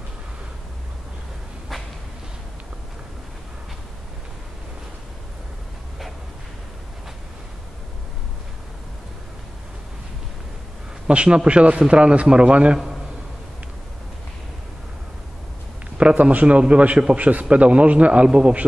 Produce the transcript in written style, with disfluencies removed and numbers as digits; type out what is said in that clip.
Maszyna posiada centralne smarowanie. Praca maszyny odbywa się poprzez pedał nożny albo poprzez